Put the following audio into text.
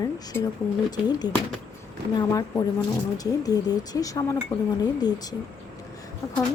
সেরকম অনুযায়ী দেবেন। আমি আমার পরিমাণ অনুযায়ী দিয়ে দিয়েছি, সামান্য পরিমাণে দিয়েছি। এখন।